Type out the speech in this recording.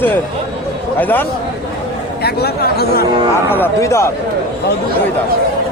ভাইজান? 1,08,000। 8,000। দুই দাঁত, দুই দাঁত।